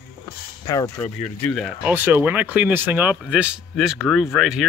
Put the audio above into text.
Power probe here to do that. Also, when I clean this thing up, this groove right here